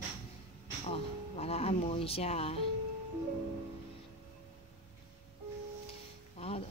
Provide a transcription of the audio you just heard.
哦，把它按摩一下，然后。